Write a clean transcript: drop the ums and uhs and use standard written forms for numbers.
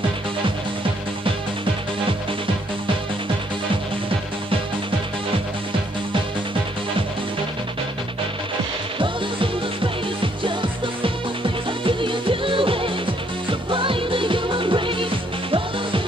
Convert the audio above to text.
Brothers in the space, just a simple face, how do you do it? Survive the human race. Brothers.